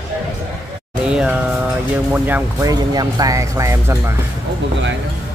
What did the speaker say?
នេះយើងមុនញ៉ាំកាហ្វេយើងញ៉ាំតែក្លែមសិនបាទ។ អូបើកន្លែងហ្នឹង។